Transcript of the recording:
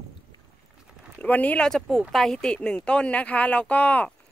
วันนี้เราจะปลูกตาฮิติ1ต้นนะคะ แล้วก็